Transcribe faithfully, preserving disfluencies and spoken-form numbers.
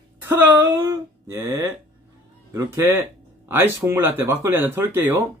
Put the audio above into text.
타라! 예, 이렇게 아이스 곡물 라떼 막걸리 한잔 털게요.